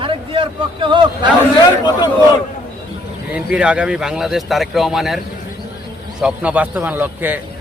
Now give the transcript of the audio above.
তারেক জিয়ার পক্ষে হোক। বিএনপির আগামী বাংলাদেশ তারেক রহমানের স্বপ্ন বাস্তবায়ন লক্ষ্যে।